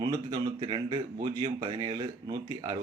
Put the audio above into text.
392 017 160.